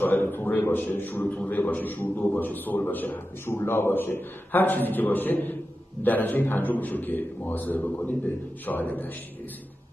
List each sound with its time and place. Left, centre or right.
0.0 s a man's voice: left